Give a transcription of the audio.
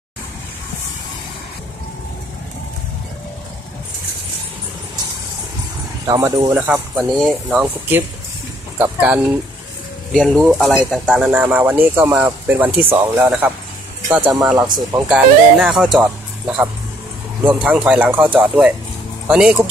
เรามาดูนะครับ วันนี้น้องกุ๊บกิ๊บ กับการ เรียนรู้อะไรต่างๆนานามาวันนี้ก็มาเป็นวันที่2แล้วนะครับ ก็จะมาหลักสูตรของการเดินหน้าเข้าจอดนะครับ รวมทั้งถอยหลังเข้าจอดด้วย ตอนนี้กุ๊บ